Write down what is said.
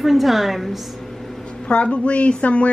Different times. Probably somewhere.